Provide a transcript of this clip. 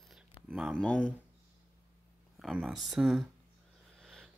Mamão, a maçã.